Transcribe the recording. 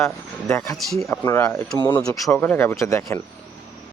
দেখাচ্ছি, আপনারা একটু মনোযোগ সহকারে গাভীটা দেখেন।